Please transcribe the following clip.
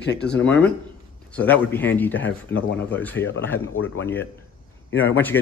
Connectors in a moment. So that would be handy to have another one of those here, but I haven't ordered one yet. You know, once you get